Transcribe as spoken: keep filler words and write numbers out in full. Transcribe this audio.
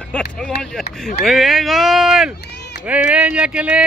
Otro gol. Muy bien, gol. Muy bien, Jacqueline.